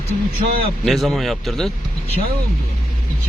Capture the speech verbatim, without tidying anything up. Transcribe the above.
Altı buçuğa yaptım. Ne zaman yaptırdın? İki ay oldu. İki.